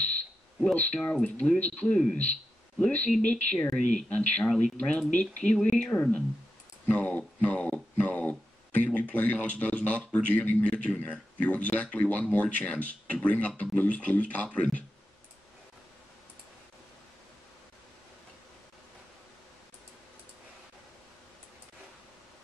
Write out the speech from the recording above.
We'll start with Blue's Clues. Lucy meet Sherry, and Charlie Brown meet Pee Wee Herman. No, no, no. Pee Wee Playhouse does not Virginia Jr. You exactly one more chance to bring up the Blue's Clues top print.